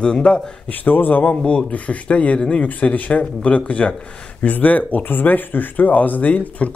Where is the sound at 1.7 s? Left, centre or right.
Left.